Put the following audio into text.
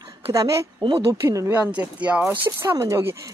그 다음에 어머, 높이는 왜 안 쟀디야. 13은 여기.